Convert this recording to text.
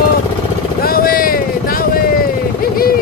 Dawe! Dawe! Hihi!